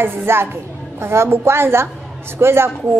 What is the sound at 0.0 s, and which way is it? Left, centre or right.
A child's voice, right.